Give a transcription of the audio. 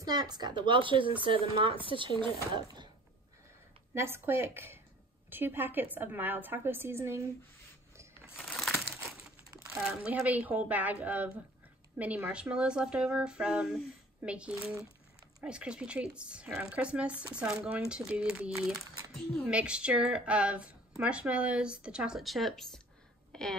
Snacks, got the Welch's instead of the Mott's to change it up. Nesquik, 2 packets of mild taco seasoning. We have a whole bag of mini marshmallows left over from making Rice Krispie treats around Christmas. So I'm going to do the mixture of marshmallows, the chocolate chips, and